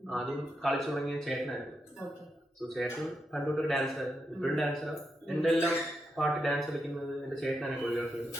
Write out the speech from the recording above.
ആദ്യം കളിച്ചു തുടങ്ങിയ ചേട്ടനായിരുന്നു. സോ ചേട്ടൻ പണ്ടോട്ടൊരു ഡാൻസറായിരുന്നു, ഇപ്പോഴും ഡാൻസറാണ്. എന്റെ എല്ലാം പാട്ട് ഡാൻസ് കളിക്കുന്നത് എന്റെ ചേട്ടനാണ് കൊറിയോഗ്രാഫി ചെയ്യുന്നത്.